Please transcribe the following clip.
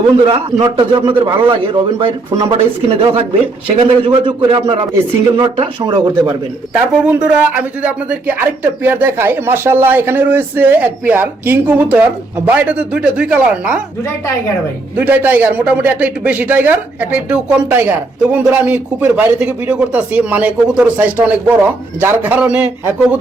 বন্ধুরা, নটটা যদি আপনাদের ভালো লাগে, রবিন ভাইয়ের ফোন নাম্বারটা স্ক্রিনে দেওয়া থাকবে, সেখান থেকে যোগাযোগ করে আপনারা এই সিঙ্গেল নটটা সংগ্রহ করতে পারবেন। তারপর বন্ধুরা, আমি যদি আপনাদেরকে আরেকটা পেয়ার দেখাই, মাশাআল্লাহ এখানে রয়েছে এক পেয়ার কিং কবুতর। বা এটা তো দুইটা দুই কালার না? দুটাই টাইগার ভাই। দুইটাই টাইগার, মোটামুটি একটা একটু বেশি টাইগার, একটা একটু কম টাইগার। তো বন্ধুরা, আমি কূপের বাইরে থেকে ভিডিও করতেছি, মানে কবুতরের সাইজটা অনেক বড়, যার কারণে কবুতর।